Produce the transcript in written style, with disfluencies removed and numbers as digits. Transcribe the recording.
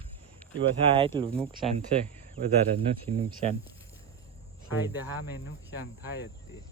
એ બસ આ એટલું નુકસાન છે, વધારે નથી નુકસાન. ફાયદા સામે નુકસાન થાય જ તે.